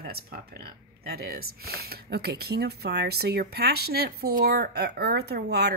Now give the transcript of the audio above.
That's popping up. That is. Okay, King of Fire. So you're passionate for earth or water.